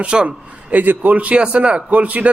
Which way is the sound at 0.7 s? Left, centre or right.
Right.